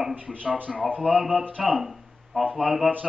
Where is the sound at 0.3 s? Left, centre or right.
Centre.